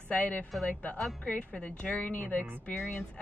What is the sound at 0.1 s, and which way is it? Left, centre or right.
A woman's voice, left.